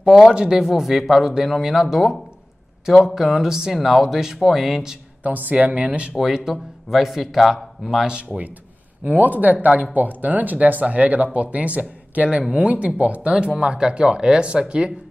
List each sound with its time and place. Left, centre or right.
0.0 s speech: centre
0.6 s speech: centre
3.1 s speech: centre
5.2 s speech: right
6.1 s speech: centre
8.1 s speech: right
9.0 s speech: right
12.8 s speech: right